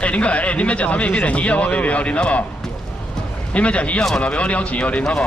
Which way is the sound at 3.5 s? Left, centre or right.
Left.